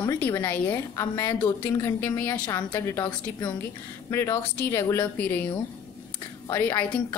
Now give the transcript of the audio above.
Normal T बनाई है। अब मैं 2-3 घंटे में या शाम तक डिटॉक्स टी पीऊँगी। मैं detox tea regular P रही हूँ और ये I think.